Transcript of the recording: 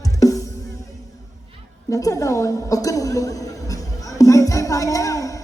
เดี๋ยวจะโดน เอาขึ้นดู ดูสิคะแม่